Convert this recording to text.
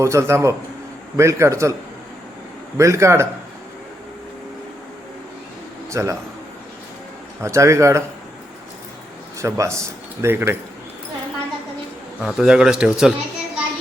चल थांबव. बेल्ट काढ, चल बेल्ट काढ. चला, हा चावी काढ. शबास, दे इकडे. माझ्याकडे. हा, तुझ्याकडेच ठेव, चल. नाहीतर गाडी.